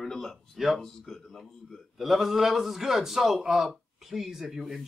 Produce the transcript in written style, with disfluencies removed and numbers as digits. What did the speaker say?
The levels. The levels is good. The levels is good. The levels is good. So, please, if you enjoy.